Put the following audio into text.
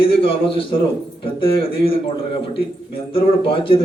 విధంగా ఆలోచిస్తారో పెద్ద అదే విధంగా ఉంటారు. కాబట్టి మీ అందరూ కూడా బాధ్యత.